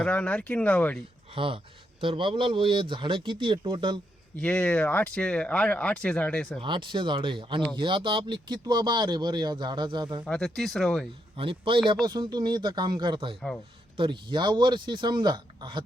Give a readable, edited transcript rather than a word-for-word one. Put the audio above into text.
राहणार किनगावाडी. हा, तर बाबूलाल भाऊ, हे झाडं किती आहे टोटल? हे 800 झाड आहे सर. 800 झाडं आहे. आणि हो. हे आता आपली कितवा बार आहे बरं या झाडाचा आता? आता तिसरं होय. आणि पहिल्यापासून तुम्ही इथं काम करताय? हो. तर या वर्षी समजा हा.